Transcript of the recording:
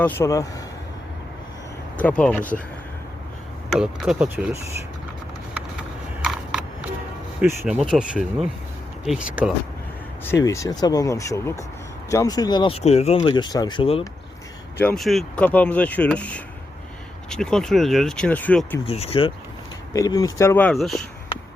Sonra kapağımızı alıp kapatıyoruz. Üstüne motor suyunun eksik kalan seviyesini tamamlamış olduk. Cam suyunu da nasıl koyuyoruz onu da göstermiş olalım. Cam suyu kapağımızı açıyoruz. İçini kontrol ediyoruz. İçinde su yok gibi gözüküyor. Belli bir miktar vardır.